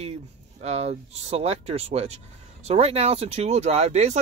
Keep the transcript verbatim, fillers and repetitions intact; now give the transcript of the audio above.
Uh, selector switch. So right now it's in two-wheel drive. Days like